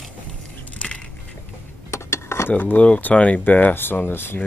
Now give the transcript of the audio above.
That little tiny bass on this new.